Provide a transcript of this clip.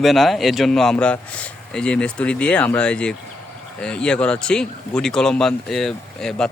না, এর জন্য আমরা এই যে মেস্তুরি দিয়ে আমরা এই যে ইয়ে করাচ্ছি, গুডি কলম।